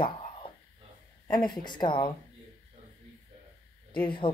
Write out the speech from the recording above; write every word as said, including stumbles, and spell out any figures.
Gal. M F X Gal. Did hope.